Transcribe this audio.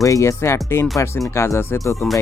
হয়ে গেছে, আর 10% কাজ আছে। তো তোমরা